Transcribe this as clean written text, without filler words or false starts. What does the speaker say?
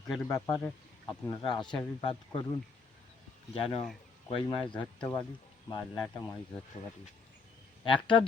ব্যাপারে আপনারা আশীর্বাদ করুন, যেন কই মাছ ধরতে পারি বা ল্যাটা মাছ ধরতে পারি। একটা।